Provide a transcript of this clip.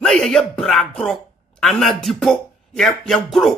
Na yɛyɛ bragorɔ anaa dipo, yɛgoro.